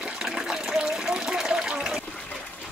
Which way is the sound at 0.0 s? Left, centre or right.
Centre.